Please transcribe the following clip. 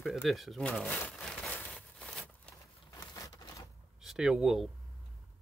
A bit of this as well. Steel wool.